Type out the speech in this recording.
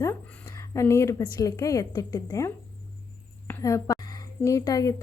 ನೀರು ಬಸಲಿಕ್ಕೆ ಎತ್ತಿಟ್ಟಿದ್ದೆ. ನೀಟಾಗಿ.